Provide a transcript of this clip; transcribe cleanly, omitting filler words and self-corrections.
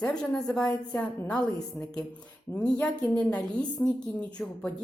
Це вже називається налисники. Ніякі не налісники, нічого подібного.